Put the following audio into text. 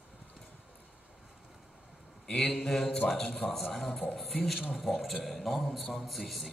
In der zweiten Phase ein Abwurf, 4 Strafpunkte, 29 Sekunden.